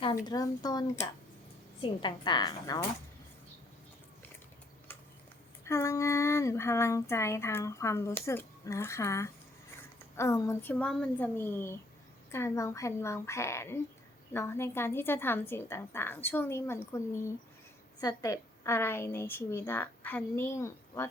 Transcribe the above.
การเริ่มต้นกับ สิ่งต่างๆ เนาะ พลังงานพลังใจทางความรู้สึกนะคะ เออมันคิดว่ามันจะมีการวางแผนเนาะในการที่จะทำสิ่งต่างๆ ช่วงนี้เหมือนคุณมี step อะไรในชีวิตอะ planning ว่า